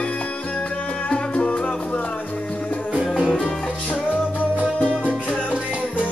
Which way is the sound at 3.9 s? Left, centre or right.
Left.